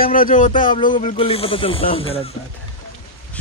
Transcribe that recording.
Camera जो होता है आप लोगों को बिल्कुल नहीं पता चलता। गलत बात है।